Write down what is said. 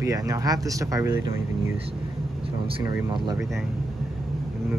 But yeah, now half the stuff I really don't even use. So I'm just gonna remodel everything. Move.